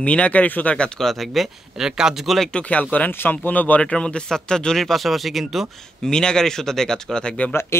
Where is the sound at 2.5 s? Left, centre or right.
Left.